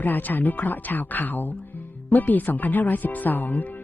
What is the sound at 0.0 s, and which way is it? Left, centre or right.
Speech, left.